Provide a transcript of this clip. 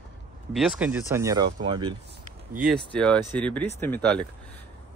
Без кондиционера автомобиль. Есть серебристый металлик.